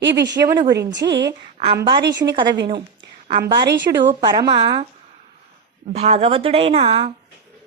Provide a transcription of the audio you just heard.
ఈ విషయమును గురించి అంబరీషుని కథ విను. అంబరీషుడు పరమ భాగవతుడైన.